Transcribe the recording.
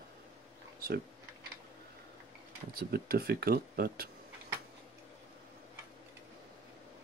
So it's a bit difficult, but.